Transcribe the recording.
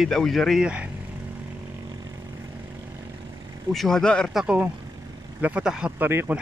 أو جريح، وشهداء ارتقوا لفتح هالطريق.